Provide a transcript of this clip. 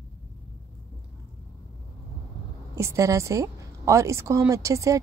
इस तरह से, और इसको हम अच्छे से।